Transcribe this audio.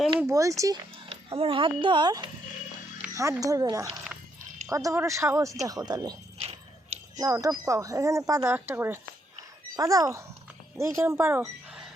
আমি বলছি আমার হাত ধর, হাত ধরবে না। কত বড় সাহস দেখো তাহলে। নাও টপকাও, এখানে পা দাও, একটা করে পা দাও, দেখি কেরম পারো।